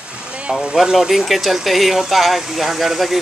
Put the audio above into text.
Overloading के चलते ही होता है कि जहाँ गर्दा।